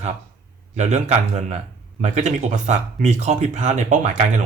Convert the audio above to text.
ครับ แล้วเรื่องการเงินนะมันก็จะมีอุปสรรคมีข้อผิดพลาดในเป้าหมายการเงิน